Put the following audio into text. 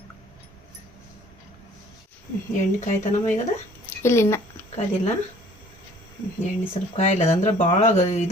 ಎಣ್ಣೆ ಕಾಯ್ತಾನಮ್ಮ ಈಗದ? ಇಲ್ಲ. ಕಾದಿಲ್ಲ. ಎಣ್ಣೆ ಸ್ವಲ್ಪ ಕಾಯಿಲ್ಲದಂದ್ರೆ ಭಾಳ ಇದು.